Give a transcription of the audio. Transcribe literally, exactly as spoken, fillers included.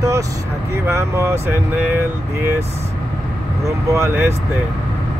Aquí vamos en el diez, rumbo al este.